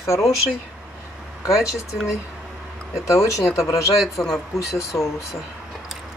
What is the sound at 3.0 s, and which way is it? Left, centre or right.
Speech, left.